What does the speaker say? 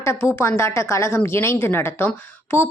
பூப்பந்தாட்ட கழகம் இணைந்து நடத்தும்.